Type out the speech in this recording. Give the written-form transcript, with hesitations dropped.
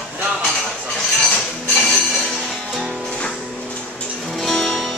No, it's okay.